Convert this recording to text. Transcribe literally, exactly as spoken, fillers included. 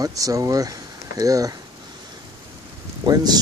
So, uh, yeah. Wind's